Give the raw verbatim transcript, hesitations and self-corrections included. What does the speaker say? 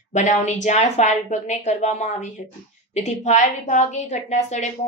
બનાવની જાણ ફાયર વિભાગને કરવામાં આવી હતી, તેથી ફાયર વિભાગે ઘટના સ્થળે.